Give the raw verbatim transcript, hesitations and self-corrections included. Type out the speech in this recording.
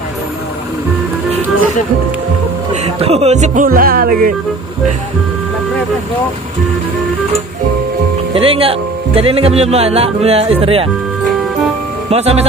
Tuh, sepuluh lagi. Jadi enggak, jadi ini enggak punya anak, punya istri ya? Mau sampai.